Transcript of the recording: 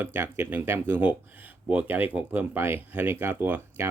จาก7 1แต้มคือ 6 บวกจากเลข 6 เพิ่มไปให้เลข 9 ตัว